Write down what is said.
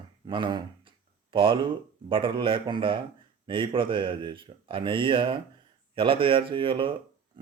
మనం పాలు బటర్ లేకుండా నెయ్యి కూడా తయారు చేయవచ్చు. ఆ నెయ్యి ఎలా తయారు చేయాలో.